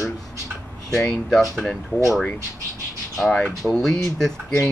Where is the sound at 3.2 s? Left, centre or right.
Centre.